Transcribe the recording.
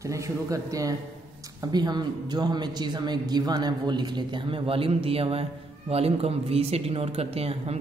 चलिए शुरू करते हैं। अभी हम जो हमें चीज़ हमें गिवन है वो लिख लेते हैं। हमें वॉल्यूम दिया हुआ है, वॉल्यूम को हम V से डिनोट करते हैं। हम।